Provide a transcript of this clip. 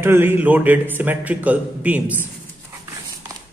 Laterally loaded symmetrical beams.